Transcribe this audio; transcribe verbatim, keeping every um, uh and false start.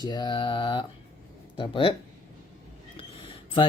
তারপরে।